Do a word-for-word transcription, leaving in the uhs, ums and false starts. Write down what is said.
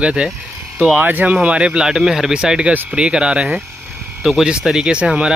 स्वागत है। तो आज हम हमारे प्लाट में हर्बिसाइड का स्प्रे करा रहे हैं। तो कुछ इस तरीके से हमारा।